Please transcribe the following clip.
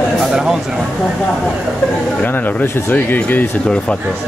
Hasta las 11 nomás. ¿Ganan los Reyes hoy? ¿Qué dice tu olfato?